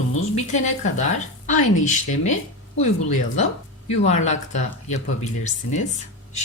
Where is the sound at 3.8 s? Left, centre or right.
Centre.